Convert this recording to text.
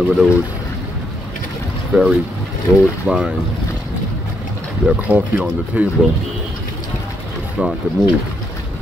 Those ferry goes by, their coffee on the table, start to move.